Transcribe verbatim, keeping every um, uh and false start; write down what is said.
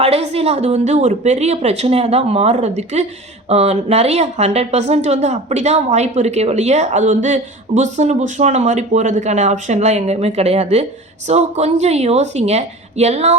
கடைசியில் அது வந்து ஒரு பெரிய பிரச்சனையாக தான் மாறுறதுக்கு நிறைய ஹண்ட்ரட் பர்சன்ட் வந்து அப்படி தான் வாய்ப்பு இருக்கே ஒழிய, அது வந்து புஷ்ஷுன்னு புஷ்வான மாதிரி போகிறதுக்கான ஆப்ஷன்லாம் எங்கேயுமே கிடையாது. ஸோ கொஞ்சம் யோசிங்க. எல்லா.